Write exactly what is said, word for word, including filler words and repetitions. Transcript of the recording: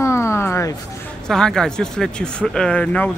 So hi guys, just to let you uh, know.